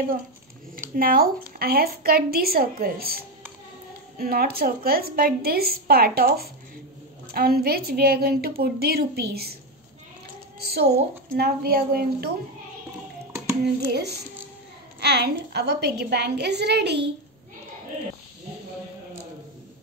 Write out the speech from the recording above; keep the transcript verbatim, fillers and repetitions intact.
Now I have cut the circles, not circles but this part of on which we are going to put the rupees. So now we are going to this and our piggy bank is ready.